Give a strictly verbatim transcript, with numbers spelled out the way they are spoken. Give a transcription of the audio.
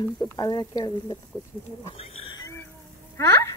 A ver a qué hora venga tu cocinero. ¿Ah?